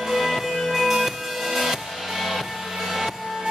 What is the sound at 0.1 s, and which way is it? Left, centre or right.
Music, centre.